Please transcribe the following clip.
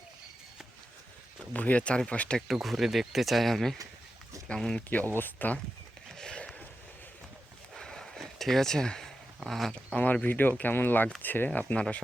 ভুঁইয়ের চারিপাশটা একটু ঘুরে দেখতে চাই আমি, কেমন কি অবস্থা, ঠিক আছে। আর আমার ভিডিও কেমন লাগছে আপনারা।